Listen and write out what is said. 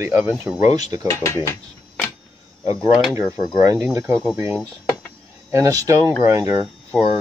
The oven to roast the cocoa beans, a grinder for grinding the cocoa beans, and a stone grinder for